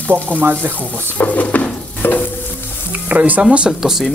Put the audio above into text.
poco más de jugos. Revisamos el tocino.